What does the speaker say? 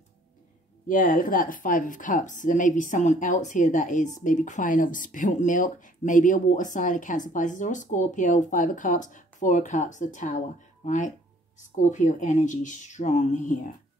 Yeah, look at that, the Five of Cups. There may be someone else here that is maybe crying over spilt milk. Maybe a water sign, a Cancer, Pisces, or a Scorpio. Five of Cups, Four of Cups, the Tower, right? Scorpio energy strong here.